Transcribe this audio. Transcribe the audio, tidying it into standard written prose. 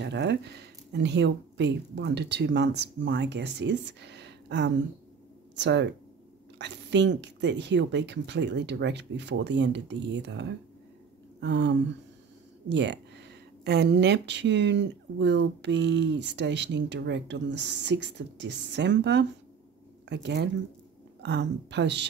Shadow, and he'll be 1 to 2 months, my guess is. So I think that he'll be completely direct before the end of the year, though. Yeah. And Neptune will be stationing direct on the 6th of December. Again, post.